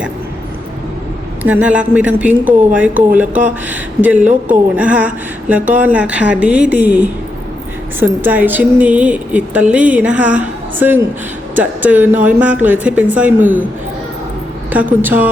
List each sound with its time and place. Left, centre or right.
1.5 s a woman's voice: centre
14.7 s a woman's voice: centre